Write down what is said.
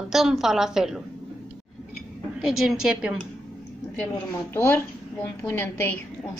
Montăm falafelul. Deci începem în felul următor. Vom pune întâi o